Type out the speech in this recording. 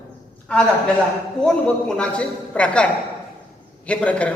आज आपल्याला कोन व कोनाचे प्रकार हे प्रकरण.